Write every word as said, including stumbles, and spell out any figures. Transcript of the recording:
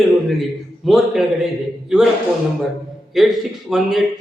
ರೋಡ್ನಲ್ಲಿ more ಕೆಳಗಡೆ ಇದೆ. ಇವರ phone number eight six one eight.